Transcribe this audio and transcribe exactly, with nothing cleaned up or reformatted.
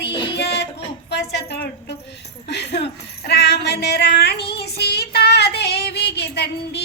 ಕುಪ್ಪಸ ತೊಟ್ಟು ರಾಮನ ರಾಣಿ ಸೀತಾದೇವಿಗೆ ದಂಡಿ.